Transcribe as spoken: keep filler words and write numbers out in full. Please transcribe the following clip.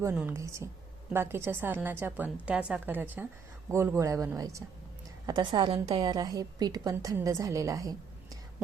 बनवून घ्यायची. बाकीच्या सारणाच्या पण त्याच आकाराच्या गोल गोळ्या बनवायच्या. आता सारण तयार आहे, पीठ पण थंड झालेलं आहे.